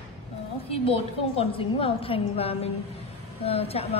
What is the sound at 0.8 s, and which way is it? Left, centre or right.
A woman's voice, centre.